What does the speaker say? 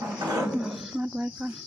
มัดไว้ก่อน